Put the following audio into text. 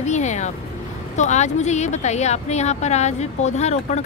हैं आप, तो आज मुझे ये बताइए, आपने यहाँ पर आज पौधारोपण।